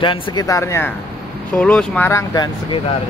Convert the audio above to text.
Dan sekitarnya. Solo, Semarang dan sekitarnya.